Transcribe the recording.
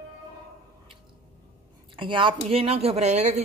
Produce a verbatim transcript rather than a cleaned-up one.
ये आप ये ना घबराइएगा कि।